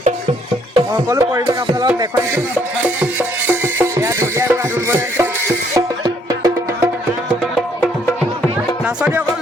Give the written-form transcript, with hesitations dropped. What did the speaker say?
মই সকলো পৰিৱেশ আপোনালোকক দেখুৱাইছোঁ। এয়া ঢুলীয়াই পুৰা ঢোল বজাইছে। নাচনীসকল।